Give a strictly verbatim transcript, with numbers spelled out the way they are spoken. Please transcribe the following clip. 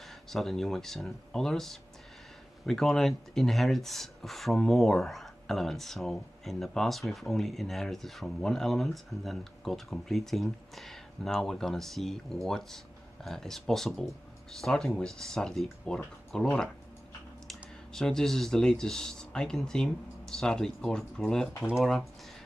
Sardi Numix and others. We're gonna inherit from more elements. So in the past we've only inherited from one element and then got a complete theme. Now we're gonna see what uh, is possible, starting with Sardi Orb Colora. So this is the latest icon theme, Sardi Orb Colora.